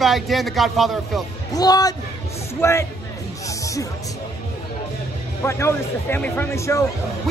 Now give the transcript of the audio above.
Bag Dan, the Godfather of Filth. Blood, sweat, and shit. But no, this is a family-friendly show.